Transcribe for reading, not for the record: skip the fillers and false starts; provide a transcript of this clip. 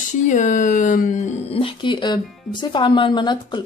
شيء نحكي بصفة عامة المناطق.